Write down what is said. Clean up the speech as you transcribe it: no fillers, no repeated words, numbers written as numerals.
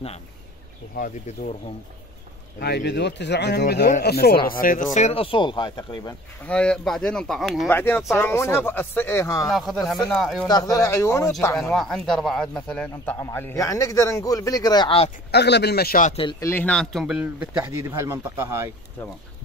نعم. وهذه بذورهم. هاي بذور تزرعونها، بذور أصول، تصير أصول هاي تقريبا. هاي بعدين نطعمها. بعدين تطعمونها. ناخذ لها منها عيون، تاخذ لها عيون وتطعمها. أنواع اندر بعد مثلا نطعم عليها. يعني نقدر نقول بالقريعات أغلب المشاتل اللي هنا أنتم بالتحديد بهالمنطقه هاي. تمام.